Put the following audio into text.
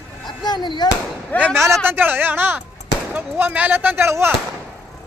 ಏ ಮ್ಯಾಲೆ ಅಂತ ಹೇಳು. ಏ ಅಣ್ಣ, ಸ್ವಲ್ಪ ಹೂವ ಮ್ಯಾಲೆ ಅಂತ ಹೇಳು ಹೂವ.